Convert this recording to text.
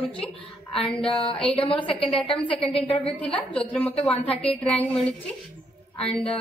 And ଏଇଟା ମୋର second attempt, second interview ଥିଲା, ଯୋଉଥିରେ ମୋତେ 138 ରାଙ୍କ ମିଳିଛି। ଆଣ୍ଡ।